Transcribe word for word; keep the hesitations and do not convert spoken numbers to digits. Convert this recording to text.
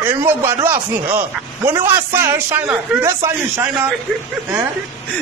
Èmi mo gbàdúrà fún ọ. Mo ní wá sign China. You dey sign in China? Eh?